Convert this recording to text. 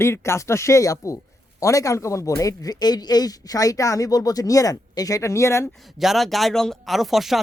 কাজটা সেই আপু, অনেক আনকমন বোন। এই এই এই শাড়িটা আমি বলবো যে নিয়ে নেন, এই শাড়িটা নিয়ে নেন। যারা গায়ের রং আরও ফর্সা।